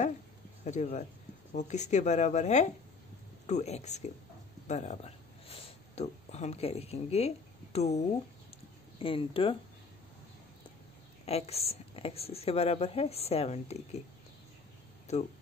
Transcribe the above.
River, वो किसके बराबर है? 2x के बराबर। तो हम क्या लिखेंगे? 2 into x, x किसके बराबर है? 70 के। तो।